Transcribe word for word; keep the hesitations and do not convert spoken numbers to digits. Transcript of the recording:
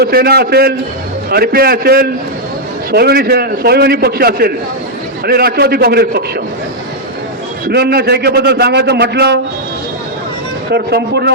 सेना असेल, R P I असेल, स्वाभिमानी स्वाभिमानी पक्ष असेल आणि राष्ट्रवादी काँग्रेस पक्ष. सुनंदा शेळकेबद्दल सांगायचं म्हटलं तर संपूर्ण.